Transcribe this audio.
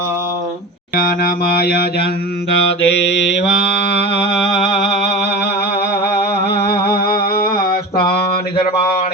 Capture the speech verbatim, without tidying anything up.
નમયજંત દેવા સ્થાનિ ધર્માણિ.